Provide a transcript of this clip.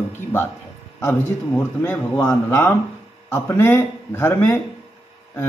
की बात है। अभिजीत मुहूर्त में भगवान राम अपने घर में।